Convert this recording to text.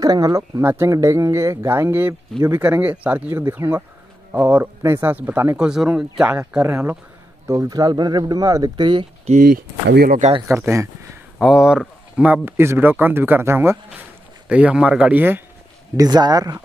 करेंगे हम लोग, नाचेंगे, डेगेंगे, गाएंगे, जो भी करेंगे सारी चीज़ को दिखाऊंगा और अपने हिसाब से बताने की कोशिश करूँगा क्या क्या कर रहे हैं हम लोग। तो अभी फिलहाल बने रहे वीडियो में और देखते रहिए कि अभी हम लोग क्या क्या करते हैं। और मैं अब इस वीडियो का अंत भी करना चाहूँगा। तो ये हमारा गाड़ी है डिज़ायर।